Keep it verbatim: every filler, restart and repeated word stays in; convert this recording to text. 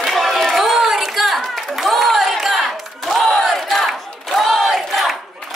Горько! Горько! Горько! Горько!